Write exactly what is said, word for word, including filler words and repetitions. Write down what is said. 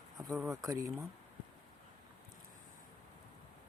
Аврора Каріма.